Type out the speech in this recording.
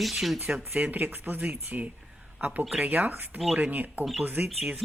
Розміщуються в центрі експозиції, а по краях створені композиції з